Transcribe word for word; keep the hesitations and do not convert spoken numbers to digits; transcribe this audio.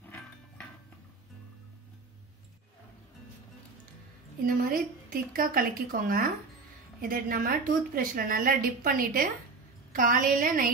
இந்த மாதிரி திக்காக கலக்கிக்கோங்க. இதை நம்ம டூத் ப்ரஷில் நல்லா டிப் பண்ணிவிட்டு காலையில் நைட்.